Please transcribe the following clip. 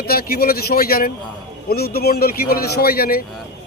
কি বলেছে সবাই জানেন, অনিরুদ্ধ মণ্ডল কি বলেছে সবাই জানে।